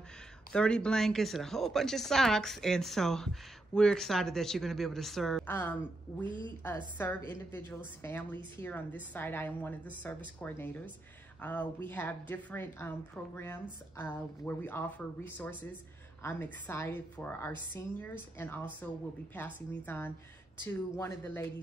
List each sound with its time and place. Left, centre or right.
0.5 s speech: centre
6.2 s a woman's voice: centre
7.0 s a woman's voice: centre